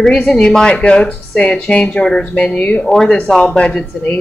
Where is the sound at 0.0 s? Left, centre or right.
Centre.